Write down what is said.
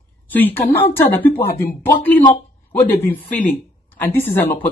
So you can now tell that people have been bottling up what they've been feeling, and this is an opportunity.